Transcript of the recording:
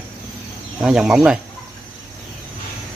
Đó, dòng móng đây.